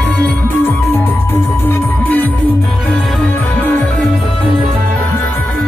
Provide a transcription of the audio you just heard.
(no speech)